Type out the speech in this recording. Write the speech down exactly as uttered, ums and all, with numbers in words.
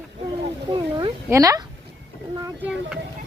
ಏನ?